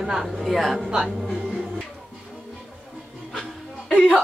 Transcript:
Med. Yeah. Bye. Ja.